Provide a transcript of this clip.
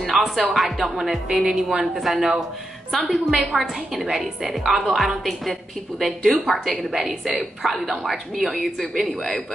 And also, I don't want to offend anyone because I know some people may partake in the baddie aesthetic, although I don't think that people that do partake in the baddie aesthetic probably don't watch me on YouTube anyway.